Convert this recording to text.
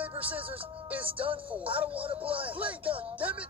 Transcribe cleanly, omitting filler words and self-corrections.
Paper, scissors is done for. I don't want to play. Play, goddammit.